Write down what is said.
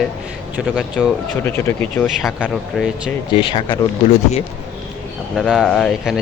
ছোটোখাটো ছোট ছোট কিছু শাখা রোড রয়েছে, যে শাখা রোডগুলো দিয়ে আপনারা এখানে।